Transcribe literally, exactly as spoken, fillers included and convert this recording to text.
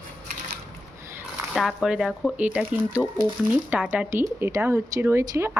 তারপরে দেখো এটা কিন্তু অগ্নি টাটা টি, এটা হচ্ছে রয়েছে।